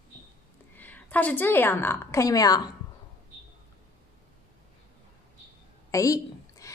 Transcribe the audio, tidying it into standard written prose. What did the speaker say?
它是这样的，看见没有？哎。